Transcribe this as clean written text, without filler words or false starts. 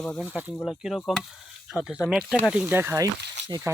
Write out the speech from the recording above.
পারবেন কাটিংগুলো কীরকম সতেজ। আমি একটা কাটিং দেখাই। এই।